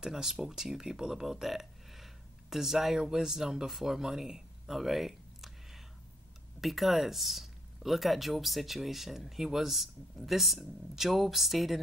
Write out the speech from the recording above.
I spoke to you people about that. Desire wisdom before money, all right? Because look at Job's situation. Job stayed in